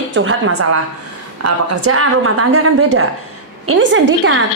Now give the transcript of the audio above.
Curhat masalah pekerjaan, rumah tangga kan beda. Ini sindikat.